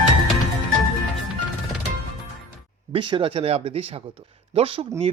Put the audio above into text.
বিশ্ব রচনায় আপনাদের স্বাগত। দর্শক,